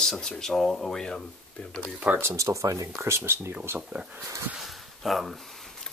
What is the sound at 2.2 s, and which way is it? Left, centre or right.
Speech, right.